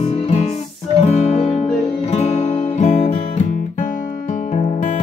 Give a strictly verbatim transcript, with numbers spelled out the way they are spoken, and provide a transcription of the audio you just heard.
是失去你。